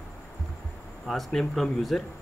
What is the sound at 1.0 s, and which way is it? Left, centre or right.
Speech, centre.